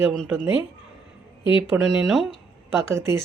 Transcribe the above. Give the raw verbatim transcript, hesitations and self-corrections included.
ఉంటుంది. ఇవి ఇప్పుడు నేను పక్కకు తీసి.